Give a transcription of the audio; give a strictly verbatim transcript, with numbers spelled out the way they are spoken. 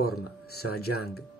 Forma Sahajiang.